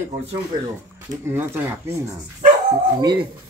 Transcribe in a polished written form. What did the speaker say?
Colchón, pero no tenga pena. Mire.